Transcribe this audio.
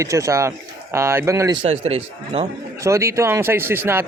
Sa Evangelista Street, no? So dito ang sizes natin.